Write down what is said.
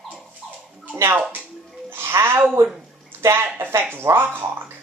Now, how would that affect Rawk Hawk?